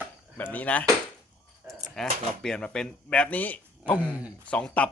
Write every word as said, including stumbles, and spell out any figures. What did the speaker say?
แบบนี้นะ นะเราเปลี่ยนมาเป็นแบบนี้ปุ้มสองตับ